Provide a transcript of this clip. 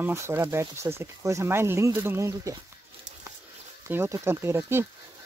Uma flor aberta pra vocês verem que coisa mais linda do mundo que é. Tem outro canteiro aqui.